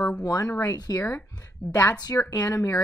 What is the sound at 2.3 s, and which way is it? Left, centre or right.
Speech, left.